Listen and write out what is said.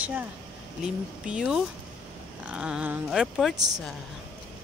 Siya. Limpyo ang airport sa.